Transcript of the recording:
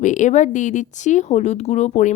এবার দিয়ে দিচ্ছি হলুদ গুঁড়ো পরিমাণ।